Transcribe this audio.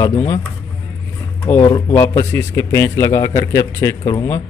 दूंगा और वापस इसके पेंच लगा करके अब चेक करूँगा।